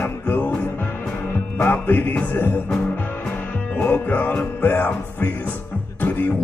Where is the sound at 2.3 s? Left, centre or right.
Left.